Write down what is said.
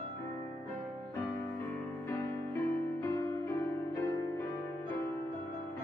(no speech)